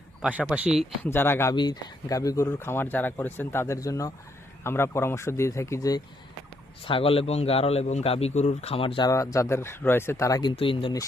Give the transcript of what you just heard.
পাশাপাশি যারা গাভী গরুর খামার যারা করেছেন তাদের জন্য আমরা পরামর্শ দিয়ে থাকি যে ছাগল এবং গারল এবং গাভী গরুর খামার যাদের রয়েছে তারা কিন্তু ইন্দোনেশিয়া।